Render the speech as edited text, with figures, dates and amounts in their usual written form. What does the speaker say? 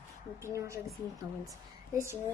Pieniążek zniknął, więc lecimy.